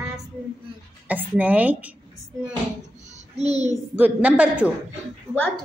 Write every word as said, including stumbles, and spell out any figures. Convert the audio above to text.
A snake. A snake. Snake. Please. Good. Number two. What?